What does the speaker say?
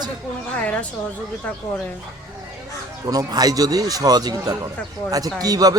যদি কোনো ভাইয়েরা সহযোগিতা করে। কোনো ভাই যদি সহযোগিতা করে। আচ্ছা, কিভাবে?